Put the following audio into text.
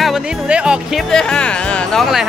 วันนี้หนูได้ออกคลิปด้วยค่ะน้องอะไร